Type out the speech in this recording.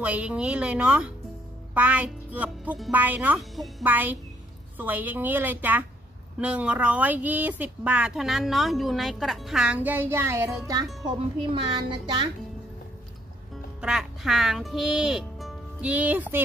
วยอย่างนี้เลยเนาะ ป้ายเกือบทุกใบเนาะทุกใบ สวยอย่างนี้เลยจ้ะ120 บาทเท่านั้นเนาะอยู่ในกระถางใหญ่ๆเลยจ้ะพรหมพิมานนะจ๊ะ กระถางที่20